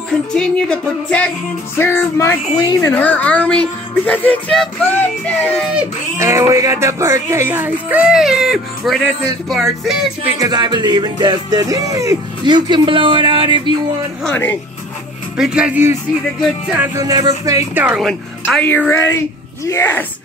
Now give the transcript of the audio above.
Continue to protect, serve my queen and her army because it's your birthday. And we got the birthday ice cream. For this is part 6 because I believe in destiny. You can blow it out if you want, honey. Because you see the good times will never fade, darling. Are you ready? Yes.